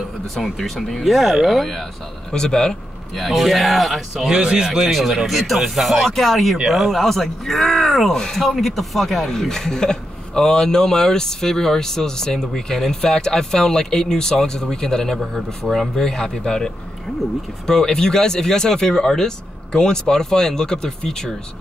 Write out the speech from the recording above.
Did someone threw something in? Yeah, bro. Oh yeah, I saw that. Was it bad? Yeah. Oh yeah, I saw that. He's bleeding a little bit. Get the fuck out of here, bro. I was like, yeah! Tell him to get the fuck out of here. No, my favorite artist still is the same, The Weeknd. In fact, I found like 8 new songs of The Weeknd that I never heard before, and I'm very happy about it. How are you The Weeknd? Bro, if you guys have a favorite artist, go on Spotify and look up their features.